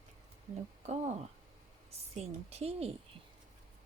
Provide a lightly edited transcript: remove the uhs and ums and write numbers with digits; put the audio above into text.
แล้วก็สิ่งที่